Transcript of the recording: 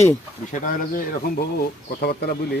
বিষয়টা হলো যে এরকম বাবু কথাবার্তা বলি।